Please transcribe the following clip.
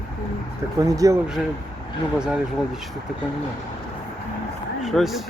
Так понеділок вже, ну, базарі ж вроді чи тут такого немає. Щось.